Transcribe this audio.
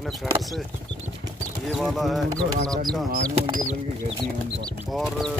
अपने फ्रेंड से। ये वाला है कड़कनाथ का और।